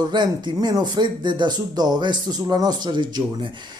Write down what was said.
Correnti meno fredde da sud-ovest sulla nostra regione.